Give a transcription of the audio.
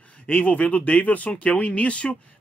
envolvendo o Deyverson, que é o início.